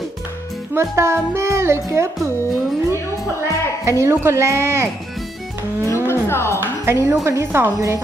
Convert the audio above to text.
มาตามแม่เลยครับผม นี่ลูกคนแรก อันนี้ลูกคนแรก ลูกคนสอง อันนี้ลูกคนที่สองอยู่ใน